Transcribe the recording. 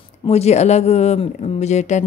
मुझे अलग मुझे 10।